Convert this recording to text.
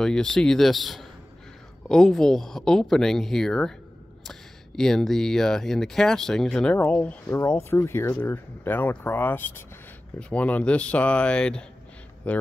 So you see this oval opening here in the castings, and they're all through here. They're down across. There's one on this side. They're